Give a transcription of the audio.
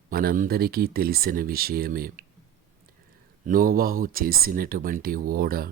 మనందరికీ తెలిసిన విషయమే. నోవాహు చేసినటువంటి ఓడ.